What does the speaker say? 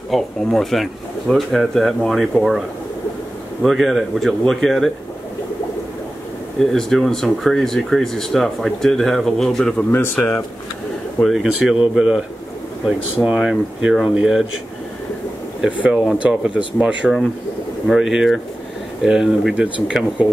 Oh, one more thing. Look at that Montipora. Look at it. Would you look at it? It is doing some crazy, crazy stuff. I did have a little bit of a mishap where you can see a little bit of like slime here on the edge. It fell on top of this mushroom right here, and we did some chemical